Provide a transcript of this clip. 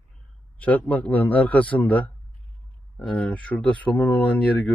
Çakmaklığın arkasında şurada somun olan yeri.